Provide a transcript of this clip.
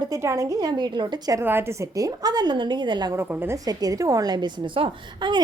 കൊടുത്തിട്ടാണെങ്കിൽ ഞാൻ വീട്ടിലോട്ട് ചെറുതായിട്ട് സെറ്റ് ചെയ്യും. അതല്ലെന്നുണ്ടെങ്കിൽ ഇതെല്ലാം കൂടെ കൊണ്ടുവന്ന് സെറ്റ് ചെയ്തിട്ട് ഓൺലൈൻ ബിസിനസ്സോ അങ്ങനെ.